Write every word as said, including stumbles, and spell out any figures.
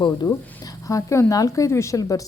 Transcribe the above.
ಹಾಕಿ ಒಂದು ನಾಲ್ಕೈದು ವಿಷಲ್ ಬರ್ಸಿ.